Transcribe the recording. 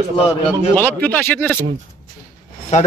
مطلب، تیوٗتاہ چھِ ییٚتہِ۔